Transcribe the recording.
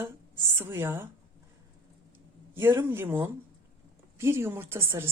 Sıvı yağ, yarım limon, bir yumurta sarısı.